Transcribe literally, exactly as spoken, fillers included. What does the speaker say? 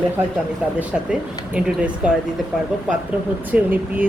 হয়তো আমি তাদের সাথে ইন্ট্রোডিউস করে দিতে পারবো। পাত্র হচ্ছে উনি।